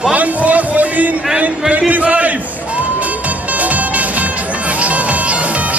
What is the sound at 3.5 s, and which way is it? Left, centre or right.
Music, right.